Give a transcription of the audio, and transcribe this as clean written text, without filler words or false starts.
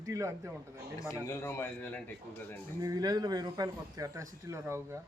సిటీలో అంతే ఉంటుందండి. మన సింగిల్ రూమ్ 5,000 అంటే ఎక్కువ కదండి. మీ విలేజ్లో 1000 రూపాయలకు వస్తాయి, అట్టా సిటీలో రావుగా.